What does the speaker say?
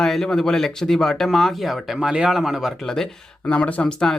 ആയാലും അതുപോലെ ലക്ഷദ്വീപ് ആവട്ടെ മാഹി ആവട്ടെ മലയാളമാണ് പറഞ്ഞിട്ടുള്ളത്. നമ്മുടെ സംസ്ഥാനത്ത്.